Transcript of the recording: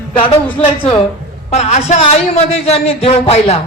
गाडं उचलायचं. पण अशा आईमध्ये ज्यांनी देव पाहिला.